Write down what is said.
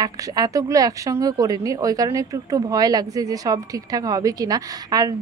এতগুলো একসঙ্গে করিনি, ওই কারণে একটু একটু ভয় লাগছে যে সব ঠিকঠাক হবে কি না। আর।